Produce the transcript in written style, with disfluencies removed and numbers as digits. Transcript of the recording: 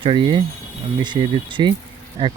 চাড়িয়ে মিশিয়ে দিচ্ছি।